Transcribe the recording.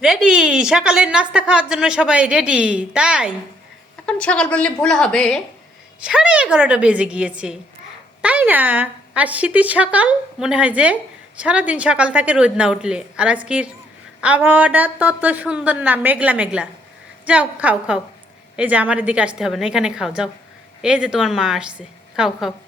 Ready, সকালের নাস্তা খাওয়ার জন্য সবাই রেডি। তাই এখন সকাল বললে ভুল হবে, 11:30 বেজে গিয়েছে, তাই না? আর শীতের সকাল মনে হয় যে সারাদিন সকাল থাকে রোদ না উঠলে। আর আজকের আবহাওয়াটা তত সুন্দর না, মেঘলা মেঘলা। যাও খাও খাও, এই যে আমার এদিকে আসতে হবে না, এখানে খাও যাও। এই যে তোমার মা আসছে, খাও খাও।